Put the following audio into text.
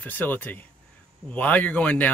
Facility. While you're going down